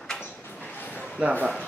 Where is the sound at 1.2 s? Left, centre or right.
Right.